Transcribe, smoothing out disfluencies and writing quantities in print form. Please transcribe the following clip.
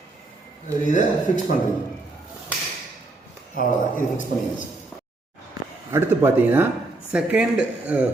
இதை ஃபிக்ஸ் பண்ணுறீங்க. அவ்வளோதான், இது ஃபிக்ஸ் பண்ணியாச்சு. அடுத்து பார்த்தீங்கன்னா செகண்ட்.